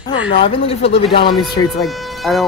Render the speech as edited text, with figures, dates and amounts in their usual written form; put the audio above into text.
I don't know. I've been looking for Louis Vuitton on these streets. Like, I don't.